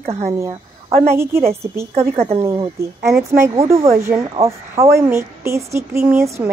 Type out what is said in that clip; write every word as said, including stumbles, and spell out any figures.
कहानियाँ और मैगी की रेसिपी कभी ख़त्म नहीं होती। And it's my go to version of how I make tasty, creamiest.